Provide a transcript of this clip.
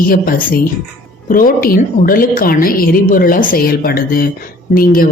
பசி. புரோட்டீன் உடலுக்கான எரிபொருளாக செயல்படுது. நீங்கள்.